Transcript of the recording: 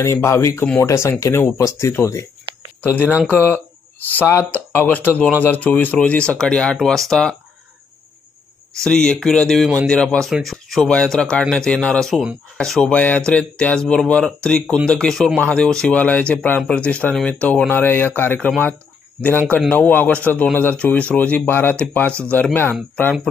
आणि भाविक मोठ्या संख्येने उपस्थित होते. तर दिनांक 7 ऑगस्ट 2024 रोजी सकाळी 8 वाजता श्री एकविरा देवी मंदिरापासून शोभायात्रा काढण्यात येणार असून या शोभायात्रेत त्याचबरोबर श्री कुंदकेश्वर महादेव शिवालयाचे प्राणप्रतिष्ठा निमित्त होणाऱ्या या कार्यक्रमात दिनांक 9 ऑगस्ट 2024 रोजी 12 ते 5 दरम्यान प्राण.